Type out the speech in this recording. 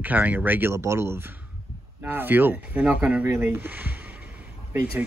Carrying a regular bottle of fuel. They're not going to really be too